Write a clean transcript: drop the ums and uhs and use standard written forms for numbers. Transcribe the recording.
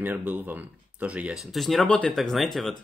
Был вам тоже ясен. То есть не работает так, знаете, вот.